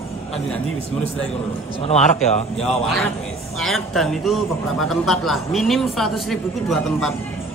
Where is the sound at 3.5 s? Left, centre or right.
Centre.